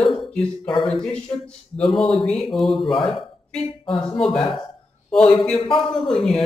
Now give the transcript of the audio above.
This garbage should normally be all dry, fit on small bags, but if you possible in your